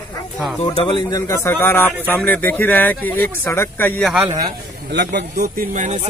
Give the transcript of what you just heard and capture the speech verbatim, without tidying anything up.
हाँ। तो double engine का सरकार आप सामने देख ही रहे हैं कि एक सड़क का ये हाल है, लगभग दो तीन महीने से।